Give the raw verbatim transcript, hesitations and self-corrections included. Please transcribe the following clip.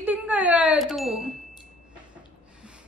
Cheating कर रहा है तू।